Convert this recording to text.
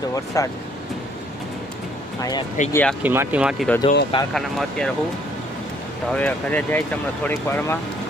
વરસાદ અહીંયા થઈ ગઈ આખી માટી માટી. તો જો કારખાનામાં અત્યારે હું તો હવે ઘરે જાય છે હમણાં થોડીક વારમાં.